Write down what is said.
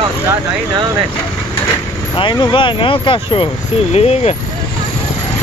Aí não, né? Aí não vai não, cachorro. Se liga.